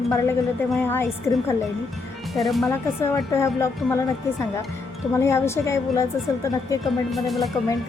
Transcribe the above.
मारायला गेलो तेव्हा हा आईस्क्रीम खाल्ला आहे मी. तर मला कसं वाटतं हा ब्लॉग तुम्हाला नक्की सांगा. तुम्हाला ह्याविषयी काही बोलायचं असेल तर नक्की कमेंटमध्ये मला कमेंट.